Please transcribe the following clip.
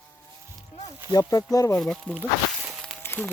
Yapraklar var bak burada. Şurada.